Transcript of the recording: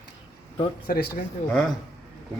Sir, ಎಷ್ಟು ಗಂಟೆ? ಹಾಂ.